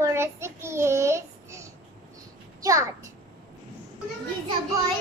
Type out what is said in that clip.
Recipe is chaat. These are boiled.